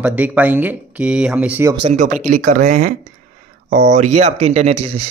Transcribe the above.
पर देख पाएंगे कि हम इसी ऑप्शन के ऊपर क्लिक कर रहे हैं और ये आपके इंटरनेट।